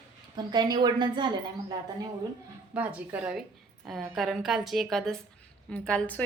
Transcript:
पण काही निवडणंच झालं नाही. म्हणलं आता निवडून भाजी करावी, कारण कालची एकादस, काल.